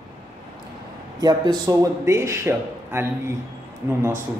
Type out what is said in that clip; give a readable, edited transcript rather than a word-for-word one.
E a pessoa deixa ali no nosso